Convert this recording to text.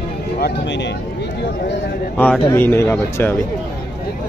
8 महीने। 8 महीने का बच्चा है अभी।